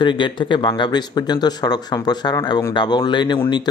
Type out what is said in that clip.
Gate থেকে বাঙ্গা bridge পর্যন্ত সড়ক সম্প্রসারণ এবং ডাবল লেনে উন্নীত।